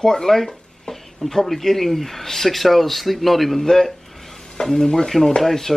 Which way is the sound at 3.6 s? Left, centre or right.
Centre.